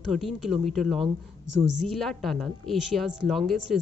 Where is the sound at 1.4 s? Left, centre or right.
Right.